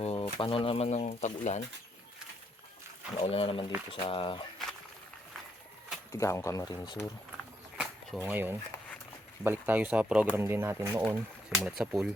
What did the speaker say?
So, paano naman ng tag-ulan? Maulan na naman dito sa Tigaon, Camarines Sur. So ngayon, balik tayo sa program din natin noon, simulat sa pool.